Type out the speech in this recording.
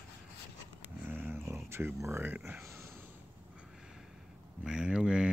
A little too bright. Manual game.